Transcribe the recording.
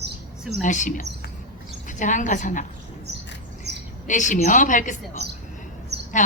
숨 마시며 부장가사나. 내쉬며 발끝 세워.